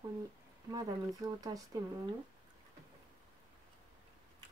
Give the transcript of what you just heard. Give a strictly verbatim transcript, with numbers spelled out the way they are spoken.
こにまだ水を足しても。